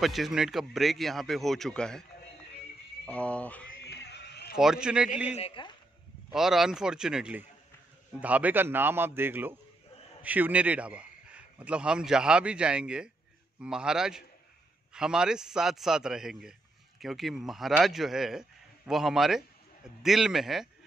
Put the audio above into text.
25 minute का break यहाँ पे हो चुका है। फॉर्चुनेटली और अनफॉर्चुनेटली ढाबे का नाम आप देख लो, शिवनेरी ढाबा। मतलब हम जहाँ भी जाएंगे महाराज हमारे साथ साथ रहेंगे, क्योंकि महाराज जो है वो हमारे दिल में है।